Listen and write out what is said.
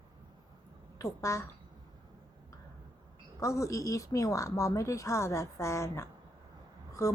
ถูกปะ ก็คืออีอีสมิลอะมอไม่ได้ชอบแบบแฟนอะ คือ